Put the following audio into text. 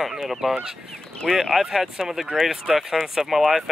Hunting it a bunch. I've had some of the greatest duck hunts of my life.